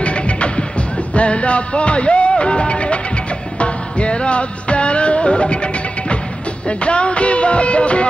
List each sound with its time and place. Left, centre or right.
0.0 s music: left